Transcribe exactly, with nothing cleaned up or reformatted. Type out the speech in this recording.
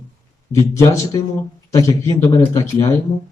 Віддячити йому, так як він до мене, так і я йому.